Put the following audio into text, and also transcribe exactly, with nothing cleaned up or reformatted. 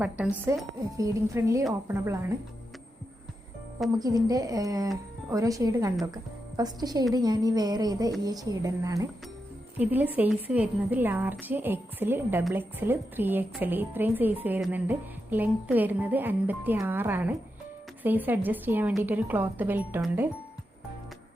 Buttons feeding friendly openable ആണ്. അപ്പോൾ നമുക്കിതിന്റെ ഓരോ ഷെയ്ഡ് കണ്ടുനോക്കാം. ഫസ്റ്റ് ഷെയ്ഡ് ഞാൻ ഈ വെയർ ചെയ്ത ഈ ഷെയ്ഡ് തന്നെയാണ്. ഇതിൽ സൈസ് വരുന്നത് large, X L, double X L, three X L ഇത്രയും സൈസ് വരുന്നുണ്ട്. ലെങ്ത്ത് വരുന്നത് അൻപത്തി ആറാണ്. സൈസ് അഡ്ജസ്റ്റ് ചെയ്യാൻ വേണ്ടിയിട്ടൊരു ക്ലോത്ത് ബെൽറ്റ് ഉണ്ട്.